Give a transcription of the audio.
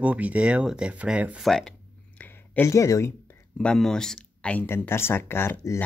Nuevo video de Free Fire. El día de hoy vamos a intentar sacar la